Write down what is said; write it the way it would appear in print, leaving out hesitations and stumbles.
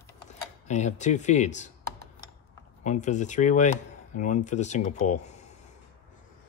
And you have two feeds, one for the three-way and one for the single pole.